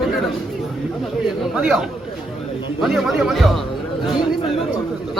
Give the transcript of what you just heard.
മതിയോ മതിയോ മതിയോ മതിയോ?